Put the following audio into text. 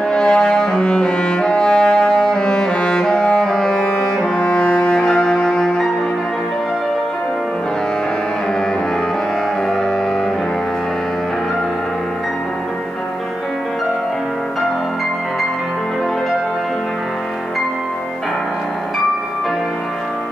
(no speech)